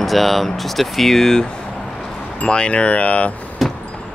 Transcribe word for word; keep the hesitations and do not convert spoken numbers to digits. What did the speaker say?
And um, just a few minor uh,